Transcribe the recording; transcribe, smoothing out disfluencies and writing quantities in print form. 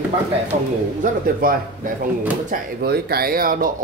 Bác để phòng ngủ cũng rất là tuyệt vời, để phòng ngủ nó chạy với cái độ.